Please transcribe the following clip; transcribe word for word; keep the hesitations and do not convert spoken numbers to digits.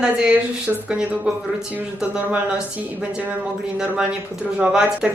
Nadzieję, że wszystko niedługo wróci już do normalności i będziemy mogli normalnie podróżować.